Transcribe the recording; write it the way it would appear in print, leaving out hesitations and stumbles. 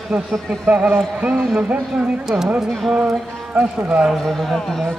Se prépare à l'entrée, le 28 Rodrigo, un cheval, le 29.